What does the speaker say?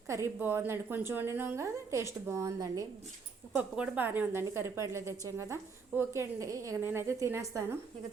Curry బాగుందండి, కొంచెం వండినాం కదా టేస్ట్ బాగుందండి. పప్పు కూడా బాగానే ఉందండి, కర్రీ పాయింట్లో తెచ్చాం కదా. ఓకే అండి, ఇక నేనైతే తినేస్తాను. ఇక.